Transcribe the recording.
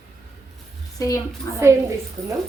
Same. Same తీసుకుందాం.